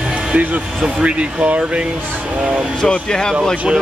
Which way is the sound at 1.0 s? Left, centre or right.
Right.